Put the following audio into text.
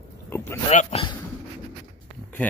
Open her up. Okay.